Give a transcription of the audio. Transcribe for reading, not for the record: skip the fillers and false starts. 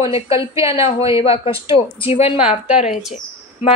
અને કલ્પ્યા ના હોય એવા કષ્ટો જીવનમાં આવતા રહે છે.